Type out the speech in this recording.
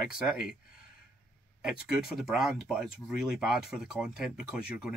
Big city, it's good for the brand, but it's really bad for the content because you're going